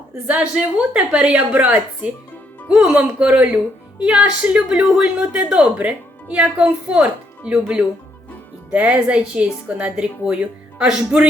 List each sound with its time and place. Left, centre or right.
0.3 s speech: centre
2.9 s a woman's voice: centre